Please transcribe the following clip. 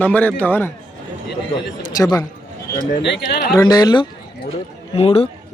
Number చెప్తావా? చెప్పాను. 2 ఏళ్ళు 3.